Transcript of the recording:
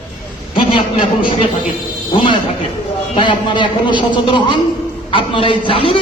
যদি আপনি এখন শুয়ে থাকেন, ঘুমায় থাকেন, তাই আপনারা এখনো সচেতন হন। আপনারা এই জালিমের।